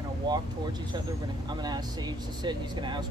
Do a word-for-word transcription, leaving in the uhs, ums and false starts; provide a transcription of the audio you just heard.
Gonna walk towards each other. We're gonna, I'm gonna ask Sage to sit. He's gonna ask.